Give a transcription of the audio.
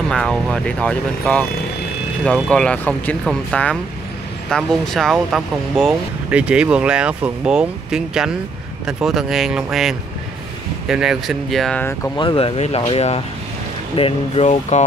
Màu và điện thoại cho bên con. Số điện thoại bên con là 0908 846 804. Địa chỉ vườn lan ở phường 4, Tiến Chánh, thành phố Tân An, Long An. Hôm nay con xin con mới về với loại Dendroco.